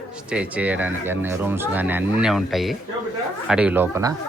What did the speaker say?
Stay చేయడానికి అన్ని rooms కానీ అన్నీ ఉంటాయి అడవి లోపల.